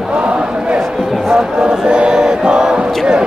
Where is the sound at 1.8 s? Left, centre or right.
Right.